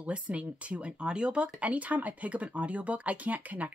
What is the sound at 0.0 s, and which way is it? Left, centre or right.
Speech, right.